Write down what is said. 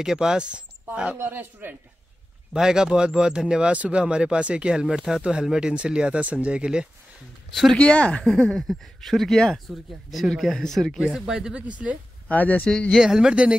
के पास रेस्टोरेंट। भाई का बहुत बहुत धन्यवाद। सुबह हमारे पास एक ही हेलमेट था तो हेलमेट इनसे लिया था संजय के लिए। सुरकिया सुरकिया सुरकिया सुरकिया। By the way किस लिए आज ऐसे ये हेलमेट देने।